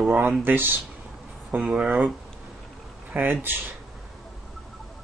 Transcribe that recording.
Run this firmware patch.